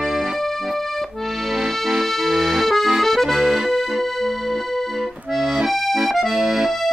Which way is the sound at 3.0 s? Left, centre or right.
Centre.